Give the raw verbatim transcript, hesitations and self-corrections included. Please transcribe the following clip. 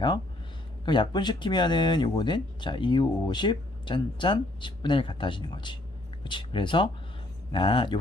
그럼 약분시키면은 요거는 자, 이, 오십 짠짠 십분의 일 같아지는 거지. 그치? 그래서 나 요.